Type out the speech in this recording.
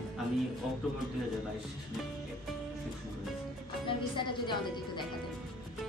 আমি অক্টোবর 2022 সেশনে অ্যাপ্লিকেশন করেছি। আপনার ভিসাটা যদি আমাদেরকে একটু দেখাতেন।